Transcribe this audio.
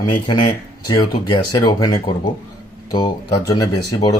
আমি এখানে যেহেতু গ্যাসের ওভেনে করব, তো তার জন্য বেশি বড়।